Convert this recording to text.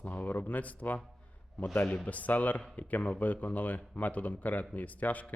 Виробництва, моделі бестселер, яке ми виконали методом каретної стяжки.